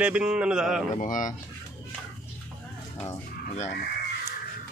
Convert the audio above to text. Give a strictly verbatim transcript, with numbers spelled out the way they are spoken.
Eleven ano lang. Alam mo ha. Ah, ayan.